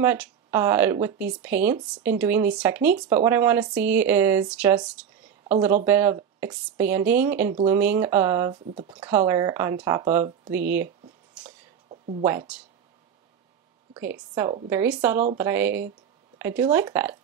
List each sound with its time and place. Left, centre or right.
0.0 s speech: centre
11.9 s a sound: centre
12.3 s speech: centre
14.3 s speech: centre